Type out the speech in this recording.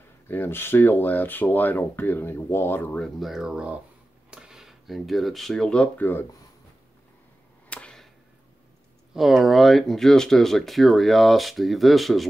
and seal that so I don't get any water in there and get it sealed up good. All right, and just as a curiosity, this is